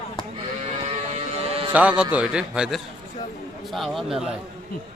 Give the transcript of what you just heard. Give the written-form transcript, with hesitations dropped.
চাওয়া কত এটি ভাইদের? চাওয়া মেলায়।